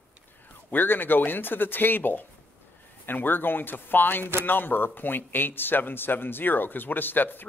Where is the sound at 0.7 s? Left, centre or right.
Left.